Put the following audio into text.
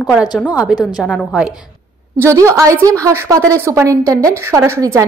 করার জন্য আবেদন জানানো হয়। যদিও আইজিএম হাসপাতালের সুপারিনটেন্ডেন্ট সরাসরি।